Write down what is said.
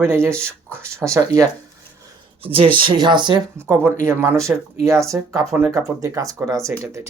এই যে ইয়া যে সে আছে কবর ইয়া মানুষের ইয়া আছে, কাফনের কাপড় দিয়ে কাজ করা আছে এটাতে।